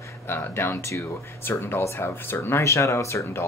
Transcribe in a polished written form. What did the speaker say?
Down to certain dolls have certain eyeshadow, certain dolls